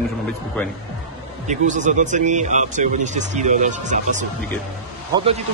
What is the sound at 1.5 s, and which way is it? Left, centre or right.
Speech, right.